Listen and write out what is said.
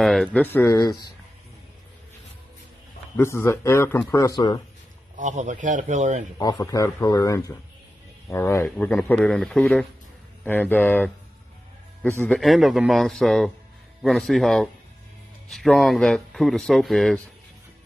All right, this is an air compressor off of a Caterpillar engine. Off a Caterpillar engine. All right, we're gonna put it in the Cuda, and this is the end of the month, so we're gonna see how strong that Cuda soap is.